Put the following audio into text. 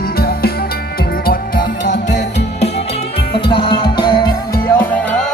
ย ตุยบนกำนันเด่น มันนาแกเลี้ยวนะ